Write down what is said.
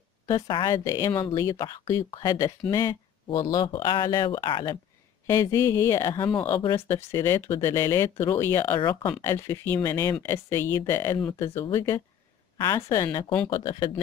تسعى دائما لتحقيق هدف ما، والله أعلى وأعلم. هذه هي أهم وأبرز تفسيرات ودلالات رؤية الرقم 1000 في منام السيدة المتزوجة. عسى أن نكون قد أفدناكم.